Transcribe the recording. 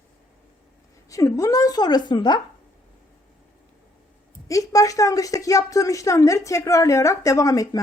Şimdi bundan sonrasında ilk başlangıçtaki yaptığım işlemleri tekrarlayarak devam etmem.